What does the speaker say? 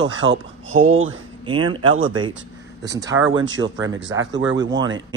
Help hold and elevate this entire windshield frame exactly where we want it.